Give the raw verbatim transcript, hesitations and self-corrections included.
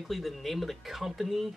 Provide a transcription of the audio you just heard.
The name of the company.